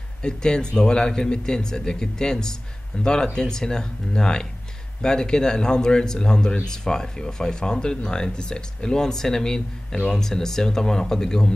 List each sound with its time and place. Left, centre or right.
0.2 s speech: centre